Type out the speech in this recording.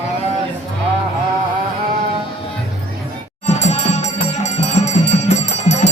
(no speech)